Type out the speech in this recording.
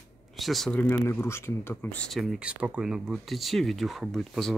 Все современные игрушки на таком системнике спокойно будут идти, видюха будет позволять.